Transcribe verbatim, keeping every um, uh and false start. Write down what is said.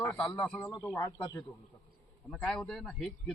चाललं असं झालं तो वाढतात येतो. आणि काय होतंय ना हे.